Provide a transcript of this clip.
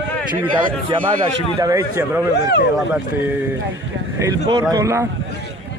Chiamata Civitavecchia proprio perché è la parte. E il borgo là?